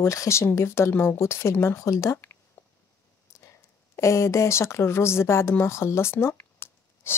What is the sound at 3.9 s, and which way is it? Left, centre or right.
Speech, left.